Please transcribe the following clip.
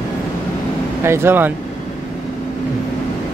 开车门。